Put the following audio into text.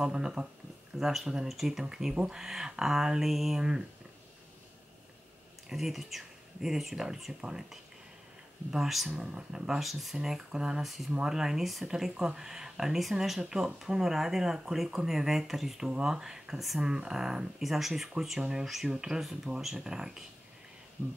Slobodno, pa zašto da ne čitam knjigu, ali vidjet ću da li ću je poneti. Baš sam umorna, baš sam se nekako danas izmorila i nisam nešto to puno radila koliko me je vetar izduvao kada sam izašla iz kuće ono još jutros, Bože dragi.